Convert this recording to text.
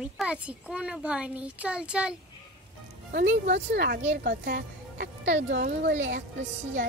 আছি, কোনো ভয় নেই, চল চল। অনেক বছর আগের কথা, একটা জঙ্গলে একটা শিয়াল।